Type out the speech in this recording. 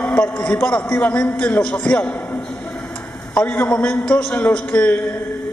Participar activamente en lo social. Ha habido momentos en los que